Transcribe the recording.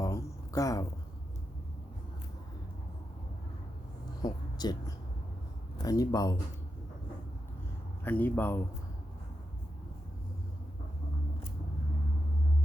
2 9 6 7อันนี้เบา อันนี้เบา